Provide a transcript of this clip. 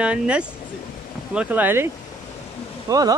الناس تبارك الله عليه. Voilà.